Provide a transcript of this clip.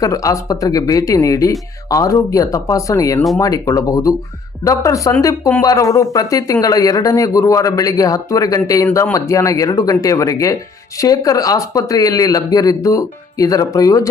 ಆಸ್ಪತ್ರೆಗೆ ಭೇಟಿ ನೀಡಿ ಆರೋಗ್ಯ ತಪಾಸಣೆಯನ್ನು ಮಾಡಿಕೊಳ್ಳಬಹುದು. ಡಾಕ್ಟರ್ ಸಂದೀಪ್ ಕುಂಬಾರ್ ಅವರು ಪ್ರತಿ ತಿಂಗಳ ಎರಡನೇ ಗುರುವಾರ ಬೆಳಿಗ್ಗೆ 10:30 ಗಂಟೆಯಿಂದ ಮಧ್ಯಾಹ್ನ 2 ಗಂಟೆಯವರೆಗೆ ಶೇಖರ್ ಆಸ್ಪತ್ರೆಯಲ್ಲಿ ಲಭ್ಯರಿದ್ದು, ಇದರ ಪ್ರಯೋಜನ.